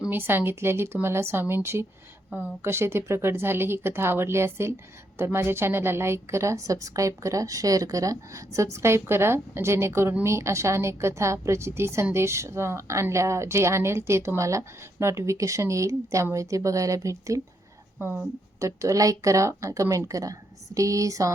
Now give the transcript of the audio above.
मी सांगितलेली तुम्हाला स्वामींची कसे ते प्रकट झाले ही कथा आवडली असेल तर माझ्या चॅनलला लाईक करा, सबस्क्राईब करा, शेअर करा. सबस्क्राईब करा जेणेकरून मी अशा अनेक कथा, प्रचिती, संदेश आणल्या जे आणेल ते तुम्हाला नोटिफिकेशन येईल, त्यामुळे ते बघायला भेटतील. तर लाईक करा, कमेंट करा. श्री स्वामी.